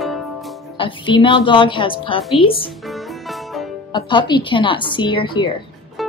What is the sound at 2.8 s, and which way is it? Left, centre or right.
Music, centre.